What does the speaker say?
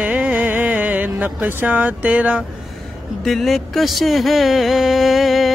नक्शा तेरा दिलकश है।